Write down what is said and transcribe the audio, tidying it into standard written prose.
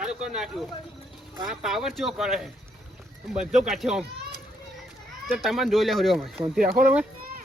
ચાલુ કરી નાખ્યું. આ પાવર ચેવો કરે બધો કાઠી આમ તો તમને જોઈ લે રહ્યો. શાંતિ રાખો તમે.